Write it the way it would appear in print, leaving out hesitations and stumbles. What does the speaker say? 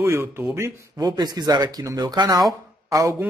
YouTube, vou pesquisar aqui no meu canal algum.